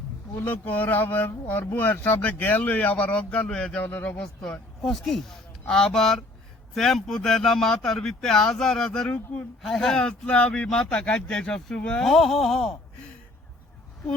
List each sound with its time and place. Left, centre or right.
0.3 s speech: left
4.8 s speech: centre
12.0 s speech: centre